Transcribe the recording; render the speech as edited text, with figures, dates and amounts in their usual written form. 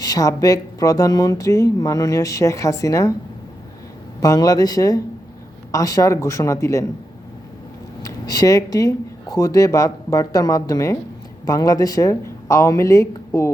সাবেক প্রধানমন্ত্রী মাননীয় শেখ হাসিনা বাংলাদেশে আসার ঘোষণা দিলেন। সে একটি খুদে বার্তার মাধ্যমে বাংলাদেশের আওয়ামী লীগ ও।